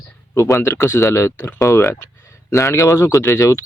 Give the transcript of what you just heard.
रूपांतर कसं झालं तर पाहूयात. लांडग्यापासून कुत्र्याच्या.